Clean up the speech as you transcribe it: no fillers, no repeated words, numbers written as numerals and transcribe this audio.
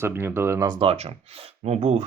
Мені дали на здачу. Ну, був.